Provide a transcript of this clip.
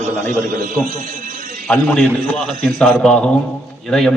அனைவர்களுக்கும் அல்முனீர் நிர்வாகத்தின் சார்பாகவும் இதயம்.